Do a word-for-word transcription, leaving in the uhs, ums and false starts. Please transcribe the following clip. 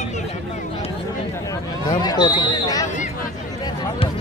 घाम पर्छ।